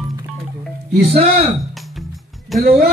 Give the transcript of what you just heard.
Isa, dalawa.